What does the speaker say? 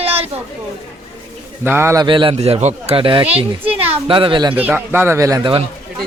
ದಾಲ ಬೇಲೆ ಅಂತ ಜರ್ ಬೊಕ್ಕಡೆ ಆಕ್ಟಿಂಗ್. ದಾದಾ ಬೇಲೆ ಅಂತ, ದಾದಾ ಬೇಲೆ ಅಂತ ಬನ್.